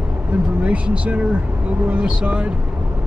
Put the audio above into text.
Information Center over on this side.